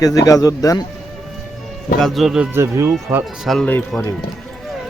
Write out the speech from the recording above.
KG গাজর দেন। গাজরের যে ভিউ ছাড়লেই ফর you.